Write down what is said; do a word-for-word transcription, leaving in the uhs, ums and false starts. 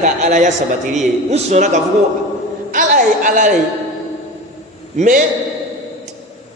Ka alaya sabatili ye, n sɔnna k'a fɔ ko Ala ye Ala ye, mais.